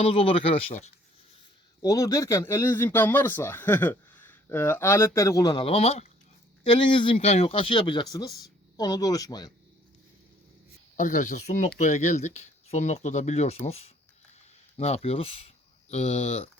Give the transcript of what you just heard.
Olur arkadaşlar. Olur derken eliniz imkan varsa aletleri kullanalım ama eliniz imkan yok, aşı yapacaksınız. Onu da uğraşmayın. Arkadaşlar son noktaya geldik. Son noktada biliyorsunuz ne yapıyoruz?